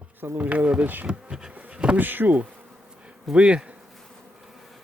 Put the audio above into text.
Шановні глядачі. Ну що, ви.